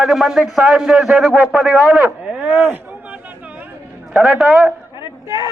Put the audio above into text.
10 మందికి సాయం చేసేది గొప్పది కాదు. కరెక్టా?